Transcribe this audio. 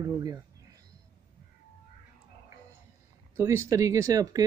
हो गया। तो इस तरीके से आपके।